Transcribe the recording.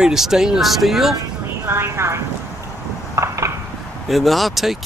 Made of stainless steel. And I'll take